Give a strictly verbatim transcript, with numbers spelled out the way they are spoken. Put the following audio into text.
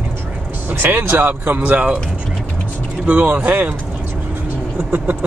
When hand job comes out, people going ham.